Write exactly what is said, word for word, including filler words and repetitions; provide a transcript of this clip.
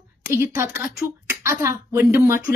ጥይት ታጥቃችሁ ቃታ ወንድማችሁ።